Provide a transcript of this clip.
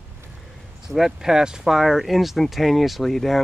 So that passed fire instantaneously down